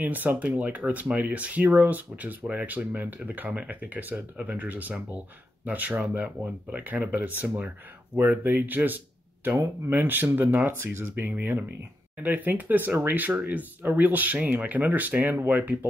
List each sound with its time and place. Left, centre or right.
0.0 s speech: right